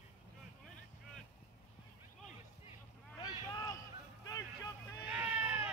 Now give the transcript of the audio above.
No foul! No jumping!